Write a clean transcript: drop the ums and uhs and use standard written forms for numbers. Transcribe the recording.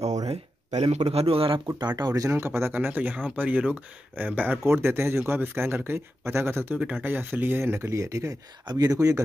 और है, पहले मैं आपको दिखा दूँ, अगर आपको टाटा ओरिजिनल का पता करना है तो यहाँ पर ये लोग बार कोड देते हैं जिनको आप स्कैन करके पता कर सकते हो कि टाटा ये असली है या नकली है, ठीक है। अब ये देखो, ये।